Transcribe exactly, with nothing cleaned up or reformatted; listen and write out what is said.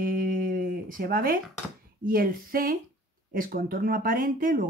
se va a ver, y el C es contorno aparente, luego